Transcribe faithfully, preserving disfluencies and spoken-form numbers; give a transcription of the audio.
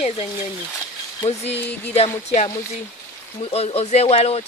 Ezo ennyonyi muzigira mutya? Muzi ozeewala otya?